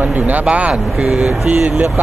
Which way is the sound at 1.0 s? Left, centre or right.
Centre.